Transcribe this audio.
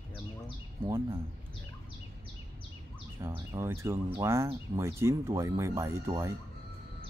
Dạ muốn. Muốn à? Trời ơi thương quá, 19 tuổi, 17 tuổi.